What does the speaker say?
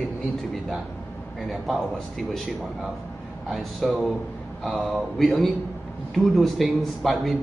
Need to be done, and they're part of our stewardship on earth. And so we only do those things, but we